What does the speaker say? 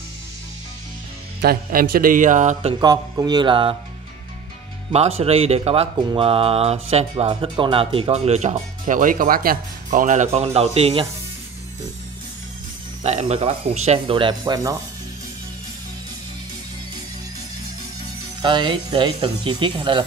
Đây, em sẽ đi từng con cũng như là báo series để các bác cùng xem và thích con nào thì các bác lựa chọn theo ý các bác nha. Con này là con đầu tiên nha. Đây, em mời các bác cùng xem đồ đẹp của em nó. Để từng chi tiết, đây là.